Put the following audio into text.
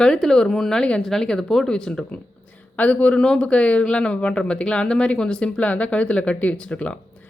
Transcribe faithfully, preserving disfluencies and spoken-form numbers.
கழுத்தில் ஒரு மூணு நாளைக்கு அஞ்சு நாளைக்கு அதை போட்டு வச்சுட்டு இருக்கணும். அதுக்கு ஒரு நோம்பு கயிறுலாம் நம்ம பண்ணுறோம் பார்த்திங்களா, அந்த மாதிரி கொஞ்சம் சிம்பிளாக இருந்தால் கழுத்தில் கட்டி வச்சுருக்கலாம்.